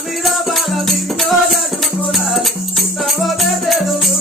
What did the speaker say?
మీద బాల బిడ్డో.